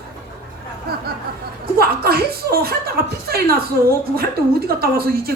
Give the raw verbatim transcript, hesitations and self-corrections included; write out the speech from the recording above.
그거 아까 했어. 하다가 픽사이 났어. 그거 할 때 어디 갔다 와서 이제.